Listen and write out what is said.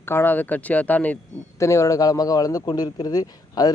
காணாத கட்சியாக தான் இத்தனை வருட காலமாக வளர்ந்து கொண்டிருக்கிறது.